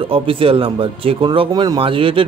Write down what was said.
Official number. যে কোনো রকমের মাছ রিলেটেড।